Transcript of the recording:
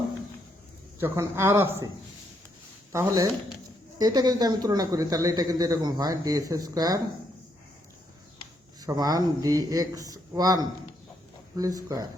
যখন আর আছে, তাহলে এটাকে যদি আমি তুলনা করি, তাহলে এটা কিন্তু এরকম হয়, ডিএক্স স্কোয়ার সমান dx one whole square.